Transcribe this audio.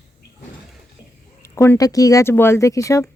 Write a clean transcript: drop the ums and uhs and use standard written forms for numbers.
কোনটা কি গাছ বল দেখি সব।